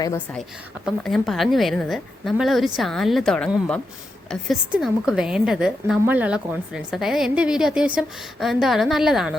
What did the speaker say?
സബ്സ്ക്രൈബേഴ്സായി. അപ്പം ഞാൻ പറഞ്ഞു വരുന്നത്, നമ്മൾ ഒരു ചാനൽ തുടങ്ങുമ്പം ഫസ്റ്റ് നമുക്ക് വേണ്ടത് നമ്മളിലുള്ള കോൺഫിഡൻസ്. അതായത് എന്റെ വീഡിയോ അത്യാവശ്യം എന്താണ് നല്ലതാണ്.